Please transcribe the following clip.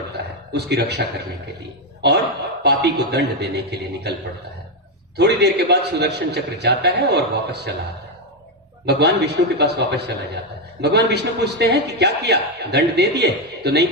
पड़ता है उसकी रक्षा करने के लिए और पापी को दंड देने के लिए निकल पड़ता है। थोड़ी देर के बाद सुदर्शन चक्र जाता है और वापस चला आता है, भगवान विष्णु के पास वापस चला जाता है। भगवान विष्णु पूछते हैं कि क्या किया, दंड दे दिए? तो नहीं।